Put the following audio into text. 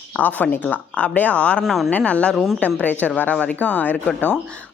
Of பண்ணிக்கலாம். அப்படியே ஆறின உடனே நல்லா ரூம் டெம்பரேச்சர் வர வரைக்கும் இருக்கட்டும்.